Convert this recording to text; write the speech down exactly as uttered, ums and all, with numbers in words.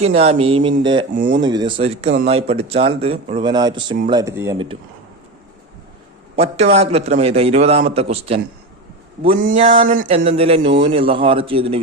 മീമിന്റെ മൂന്ന് വിധം ശരിക്കും നന്നായി പഠിച്ചാൽ ഇത് മുഴുവനായിട്ട് സിമ്പിളായിട്ട് ചെയ്യാൻ പറ്റും. ഒറ്റ വാക്കിൽ എത്ര എഴുതുക? ഇരുപതാമത്തെ ക്വസ്റ്റ്യൻ, ബുന്യാനുൻ എന്നതിലെ നൂന് ഇൽഹാർ ചെയ്തതിന്.